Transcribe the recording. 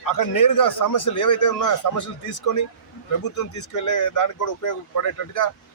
అక్కడ నేరుగా సమస్యలు ఏవైతే ఉన్నాయో సమస్యలు తీసుకొని ప్రభుత్వం తీసుకువెళ్ళే దానికి కూడా ఉపయోగపడేటట్టుగా.